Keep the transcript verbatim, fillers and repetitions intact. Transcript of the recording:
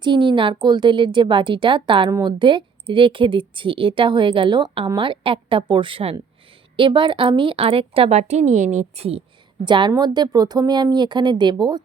চিনি নারকোল তেলের যে বাটিটা তার মধ্যে রেখে দিচ্ছি। এটা হয়ে গেল আমার একটা পোর্শান। এবার আমি আরেকটা বাটি নিয়ে নিচ্ছি, যার মধ্যে প্রথমে আমি এখানে দেব।